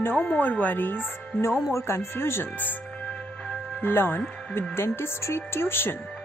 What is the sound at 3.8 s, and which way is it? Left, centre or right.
Speech, left.